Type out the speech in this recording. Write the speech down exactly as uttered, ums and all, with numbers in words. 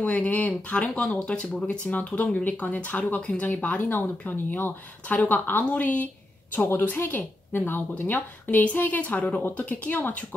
경우에는 다른 과는 어떨지 모르겠지만 도덕윤리과는 자료가 굉장히 많이 나오는 편이에요. 자료가 아무리 적어도 세 개는 나오거든요. 근데 이 세 개 자료를 어떻게 끼워 맞출